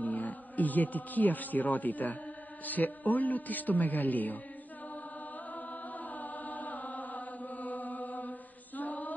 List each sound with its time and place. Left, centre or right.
0.0 s a man's voice: left
5.5 s chant: left